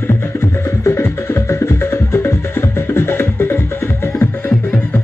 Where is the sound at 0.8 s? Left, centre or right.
Left.